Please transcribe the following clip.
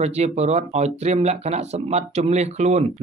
ប្រជាពលរដ្ឋឲ្យត្រៀមលក្ខណៈសម្បត្តិជម្លៀសខ្លួន។